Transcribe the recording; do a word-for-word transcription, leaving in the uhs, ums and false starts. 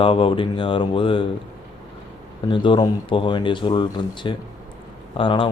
Job அப்படின்னு வரும்போது கொஞ்சம் தூரம் போக வேண்டிய சூழல் இருந்துச்சு. அதனால்.